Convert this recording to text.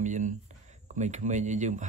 មានក្មេងៗអីយើង។